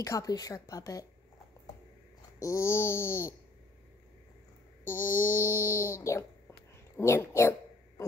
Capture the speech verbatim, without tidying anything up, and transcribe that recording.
Copy Shrek puppet. E. E. Yep. Yep. Yep.